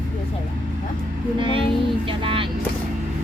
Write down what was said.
อยู่ใส่ละฮะ อยู่ในจะล่างอยู่.